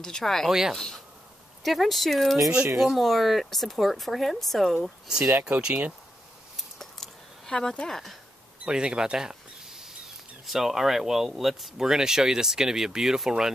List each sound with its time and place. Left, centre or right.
0.0 s speech: centre
0.5 s speech: centre
0.7 s speech: centre
5.6 s speech: right
6.8 s a sound: centre
8.6 s a sound: centre
10.4 s speech: centre